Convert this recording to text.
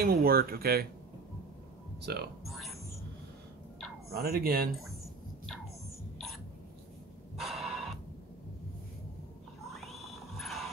Will work, okay? So, run it again.